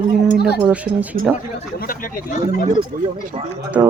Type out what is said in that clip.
বিভিন্ন বিভিন্ন প্রদর্শনী ছিল। তো।